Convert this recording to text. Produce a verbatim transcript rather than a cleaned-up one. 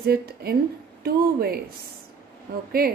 It in two ways. Okay.